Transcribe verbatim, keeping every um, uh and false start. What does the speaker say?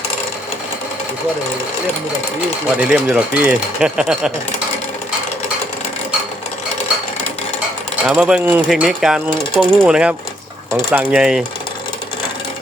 สิพอได้เล่มมือดอกนี้ ว่าได้เลี่ยมอยู่ดอกที่ เอามาเบิ่งเทคนิคการควงหู้นะครับ ของสร้างใหญ่